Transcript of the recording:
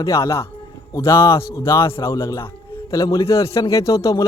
आला, उदास उदास राहू लागला. त्याला मुलीचं दर्शन घ्यायचं होतं. मुला.